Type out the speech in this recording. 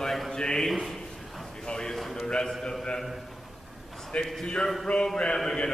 Like James. See how he is to the rest of them. Stick to your program again.